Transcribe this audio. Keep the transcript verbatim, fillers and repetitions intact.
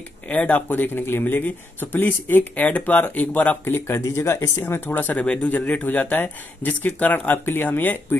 Add आपको देखने के लिए मिलेगी। सो प्लीज एक ऐड पर एक बार आप क्लिक कर दीजिएगा, इससे हमें थोड़ा सा रेवेन्यू जनरेट हो जाता है, जिसके कारण आपके लिए हम ये।